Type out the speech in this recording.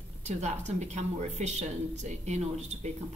to that and become more efficient in order to be competitive.